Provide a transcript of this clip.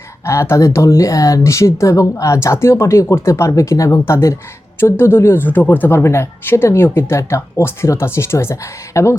তাদের দল নিষিদ্ধ এবং জাতীয় পার্টিও করতে পারবে কিনা এবং তাদের 14 দলীয় জোটও করতে পারবে না, সেটা নিয়েও কিন্তু একটা অস্থিরতা সৃষ্টি হয়েছে। এবং